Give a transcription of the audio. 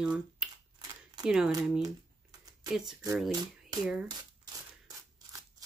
On. You know what I mean. It's early here.